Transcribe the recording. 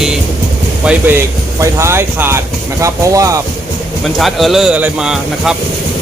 ไฟเบรกไฟท้ายขาดนะครับ เพราะว่า มันชาร์จ error อะไรมานะครับ